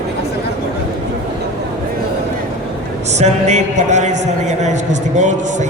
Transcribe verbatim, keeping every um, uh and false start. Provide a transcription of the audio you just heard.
Sandeep Patare sir यांना इस कुश्ती को.